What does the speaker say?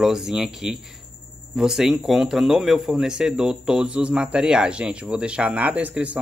Florzinha aqui. Você encontra no meu fornecedor todos os materiais. Gente, vou deixar na descrição.